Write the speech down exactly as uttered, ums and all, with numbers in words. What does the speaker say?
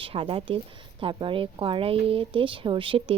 সাদা তেল, তারপরে কড়াইয়েতে সর্ষের তেল।